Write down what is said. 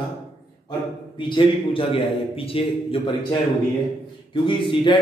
और पीछे भी पूछा गया है, पीछे जो परीक्षाएं होती हैं, क्योंकि सीटेट।